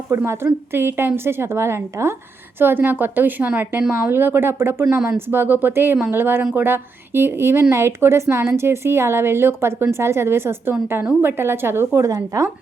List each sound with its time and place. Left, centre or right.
0.3 s a woman's voice: right
2.6 s a woman's voice: right
11.9 s a woman's voice: right